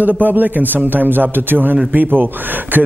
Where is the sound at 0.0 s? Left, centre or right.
Right.